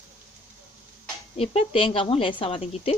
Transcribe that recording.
இப்போ தேங்காவும் லேசாக வதங்கிட்டு.